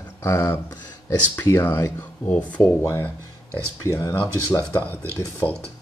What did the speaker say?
SPI or 4-wire SPI, and I've just left that at the default.